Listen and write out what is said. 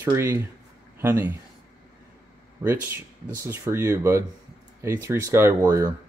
A3 Honey. Rich, this is for you, bud. A3 Skywarrior.